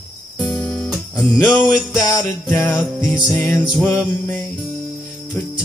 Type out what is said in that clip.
I know without a doubt these hands were made for.